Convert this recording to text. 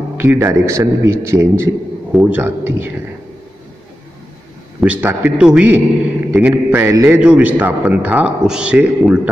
की डायरेक्शन भी चेंज हो जाती है। विस्थापित तो हुई, लेकिन पहले जो विस्थापन था उससे उल्टा।